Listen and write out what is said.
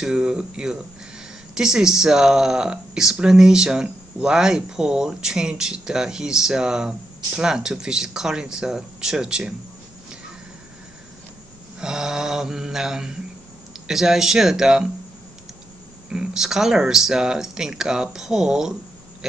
To you. This is explanation why Paul changed his plan to visit Corinth church. As I shared, scholars think Paul